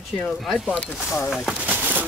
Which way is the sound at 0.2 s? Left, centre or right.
Centre.